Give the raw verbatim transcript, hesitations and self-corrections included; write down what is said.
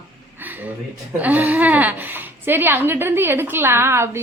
சரி, அங்கிட்டு இருந்து எடுக்கலாம் அப்படி.